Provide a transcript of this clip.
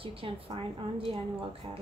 You can find on the annual catalog.